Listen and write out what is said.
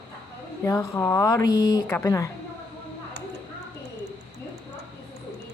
เดี๋ยวขอรีกลับไปหน่อย